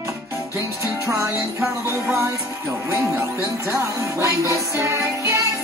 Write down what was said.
Games to try and carnival rides going up and down. When the circus.